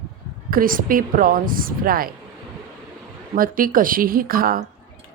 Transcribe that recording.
Crispy prawns fry. मग ती कशीही खा.